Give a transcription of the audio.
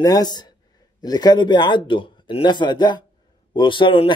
الناس اللي كانوا بيعدوا النفق ده ويوصلوا.